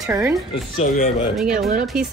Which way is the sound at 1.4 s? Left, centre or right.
Centre.